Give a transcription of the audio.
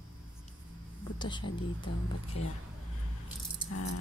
Butas siya dito. Ba't kaya?